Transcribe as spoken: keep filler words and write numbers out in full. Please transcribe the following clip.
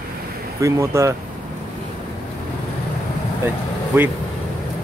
Vimotor. Đây, Vim.